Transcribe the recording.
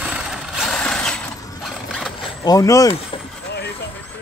Oh no!